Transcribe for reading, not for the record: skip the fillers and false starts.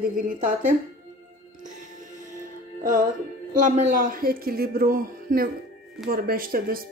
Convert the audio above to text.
Divinitate. Lamela Echilibru ne vorbește despre